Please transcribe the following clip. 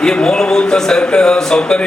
ಈ ಮೂಲಭೂತ ಸೌಕರ್ಯ.